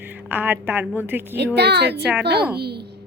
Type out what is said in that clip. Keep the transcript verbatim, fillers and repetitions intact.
আর তার মধ্যে কি হয়েছে জানো?